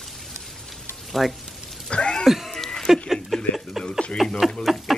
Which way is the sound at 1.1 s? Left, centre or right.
Centre.